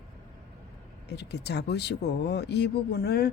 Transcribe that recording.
이렇게 잡으시고 이 부분을.